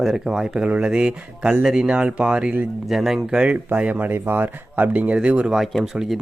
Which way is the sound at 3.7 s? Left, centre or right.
Right.